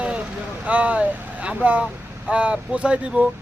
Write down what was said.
আমরা পৌঁছাই দিব।